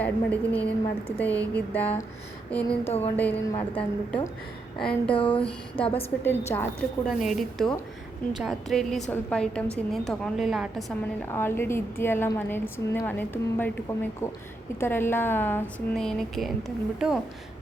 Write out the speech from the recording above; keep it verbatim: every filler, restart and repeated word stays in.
Add ಮಾಡಿದ್ದೀನಿ, ಏನೇನು ಮಾಡ್ತಿದ್ದ, ಹೇಗಿದ್ದ, ಏನೇನು ತೊಗೊಂಡೆ, ಏನೇನು ಮಾಡ್ದೆ ಅಂದ್ಬಿಟ್ಟು. ಆ್ಯಂಡ್ ದಾಬಸ್ಪೇಟೆಯಲ್ಲಿ ಜಾತ್ರೆ ಕೂಡ ನಡೀತು. ಜಾತ್ರೆಯಲ್ಲಿ ಸ್ವಲ್ಪ ಐಟಮ್ಸ್ ಇನ್ನೇನು ತೊಗೊಳ್ಲಿಲ್ಲ, ಆಟ ಸಾಮಾನೆಲ್ಲ ಆಲ್ರೆಡಿ ಇದೆಯಲ್ಲ ಮನೇಲಿ, ಸುಮ್ಮನೆ ಮನೆ ತುಂಬ ಇಟ್ಕೊಬೇಕು ಈ ಥರ ಎಲ್ಲ ಸುಮ್ಮನೆ ಏನಕ್ಕೆ ಅಂತಂದ್ಬಿಟ್ಟು.